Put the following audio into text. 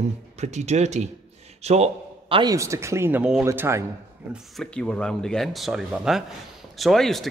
Pretty dirty. So I used to clean them all the time and flick you around again. Sorry about that. So I used to